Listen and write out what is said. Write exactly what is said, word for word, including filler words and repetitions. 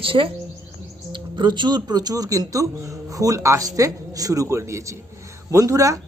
প্রচুর প্রচুর কিন্তু ফুল আসতে শুরু করে দিয়েছে বন্ধুরা।